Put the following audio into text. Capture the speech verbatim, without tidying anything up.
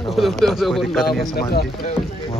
कोई दिक्कत नहीं है सामान की।